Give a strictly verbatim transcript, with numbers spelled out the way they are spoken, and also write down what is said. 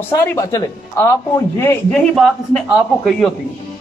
सारी बात चले, आपको ये यही बात इसने आपको कही होती।